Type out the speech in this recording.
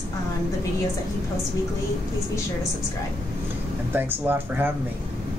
On the videos that he posts weekly. Please be sure to subscribe. And thanks a lot for having me.